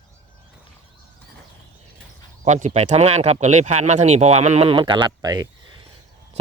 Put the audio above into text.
ก่อนสิไปทำงานครับก็เลยผ่านมาทางนี้เพราะว่ามันกะลัดไป